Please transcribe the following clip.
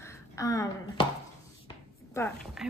But I